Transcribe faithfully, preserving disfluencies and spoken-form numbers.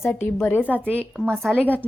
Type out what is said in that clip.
साठी बरेच असे मसाले घातले.